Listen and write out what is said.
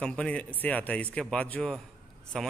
Company से आता है। इसके बाद जो सामान।